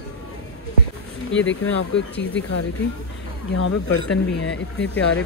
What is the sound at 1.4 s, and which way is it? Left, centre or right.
Speech, left.